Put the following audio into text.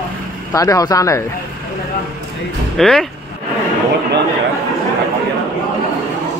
帶啲後生嚟。咦？